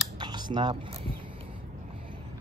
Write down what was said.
Snap.